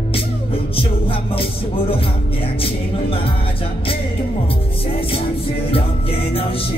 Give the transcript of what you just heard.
누추한 모습으로 함께 아침을 맞아. 새삼스럽게 넌.